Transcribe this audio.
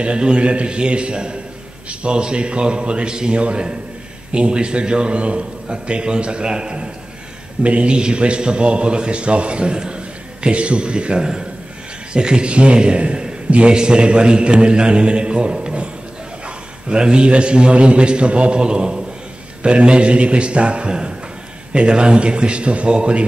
Raduni la tua Chiesa, sposa il corpo del Signore, in questo giorno a te consacrato. Benedici questo popolo che soffre, che supplica e che chiede di essere guarito nell'anima e nel corpo. Ravviva, Signore, in questo popolo per mezzo di quest'acqua e davanti a questo fuoco di